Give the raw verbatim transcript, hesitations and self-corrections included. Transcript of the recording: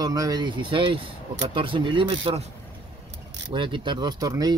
nueve dieciséis o catorce milímetros. Voy a quitar dos tornillos.